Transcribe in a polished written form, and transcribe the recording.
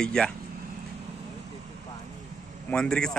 भैया मंदिर के।